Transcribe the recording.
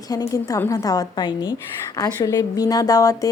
এখানে কিন্তু আমরা দাওয়াত পাইনি। আসলে বিনা দাওয়াতে।